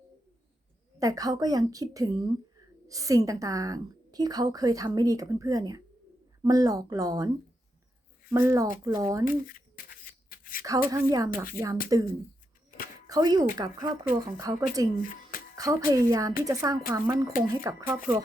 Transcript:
แต่เขาก็ยังคิดถึง สิ่งต่างๆ ที่เขาเคยทำไม่ดีกับเพื่อนๆเนี่ย มันหลอกหลอน มันหลอกหลอน เขาทั้งยามหลับยามตื่น เขาอยู่กับครอบครัวของเขาก็จริง เขาพยายามที่จะสร้างความมั่นคงให้กับครอบครัว